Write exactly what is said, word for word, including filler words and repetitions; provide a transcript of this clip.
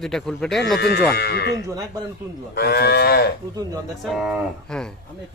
দুইটা খুলপেটে নতুন জোয়ান। নতুন জোয়ান, একবারে নতুন জোয়ান। আচ্ছা আচ্ছা। নতুন জোয়ান দেখছেন? হ্যাঁ। আমি।